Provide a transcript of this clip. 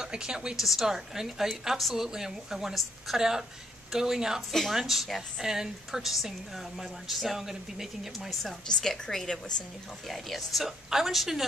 I can't wait to start. I absolutely, I want to cut out going out for lunch and purchasing my lunch. So I'm going to be making it myself. Just get creative with some new healthy ideas. So I want you to know.